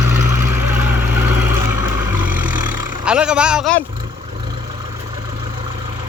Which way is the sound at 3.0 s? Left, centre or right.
Centre.